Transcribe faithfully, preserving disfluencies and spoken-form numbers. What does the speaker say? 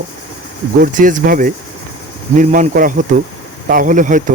গর্জিয়াসভাবে নির্মাণ করা হতো, তাহলে হয়তো।